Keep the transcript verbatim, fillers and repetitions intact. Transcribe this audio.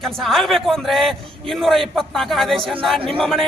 ಕೆಲಸ ಆಗಬೇಕು ಅಂದ್ರೆ ಇನ್ನೂರ ಇಪ್ಪತ್ನಾಲ್ಕು ಆದೇಶನ ನಿಮ್ಮ ಮನೆ.